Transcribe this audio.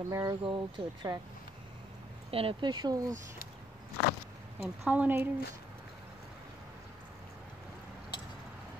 Marigold to attract beneficials and pollinators.